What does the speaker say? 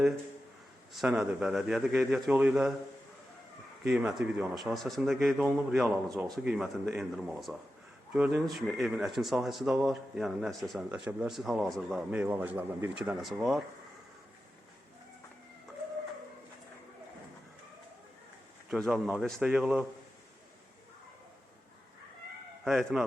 Sənədi bələdiyyədir qeydiyyat yolu ilə. Qiyməti videonun aşağı hissəsində qeyd olunub. Real alıcı olsa qiymətində endirim olacaq. Gördüyünüz kimi evin əkin sahəsi də var. Yəni nə istəsəniz əkə bilərsiniz. Hal-hazırda meyvə ağaclarından bir-iki dənəsi var. Gözəl naves də yığılıb. Həyətinə.